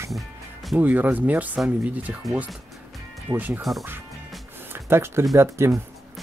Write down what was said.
Ну и размер, сами видите, хвост очень хорош. Так что, ребятки,